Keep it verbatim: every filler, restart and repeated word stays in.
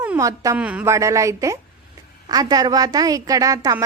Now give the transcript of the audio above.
మొత్తం వడలైతే. ఆ తర్వాత ఇక్కడ తమ.